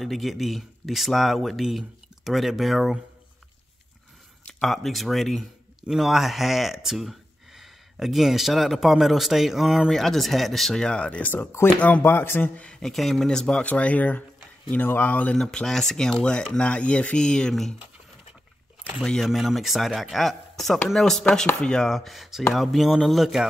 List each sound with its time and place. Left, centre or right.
0.0 s speech: centre
4.6 s speech: centre
10.8 s speech: centre
11.3 s speech: left
12.8 s speech: centre
13.3 s speech: centre
13.6 s speech: left
15.3 s speech: centre; by 17.2 s left
17.2 s speech: centre
19.2 s speech: centre